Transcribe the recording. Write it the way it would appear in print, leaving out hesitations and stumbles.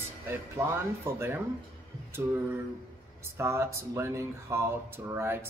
A plan for them to start learning how to write.